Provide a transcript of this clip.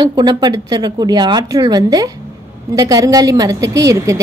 குணப்படுத்தக்கூடிய ஆற்றல் வந்து இந்த கருங்காலி மரத்துக்கு இருக்குது.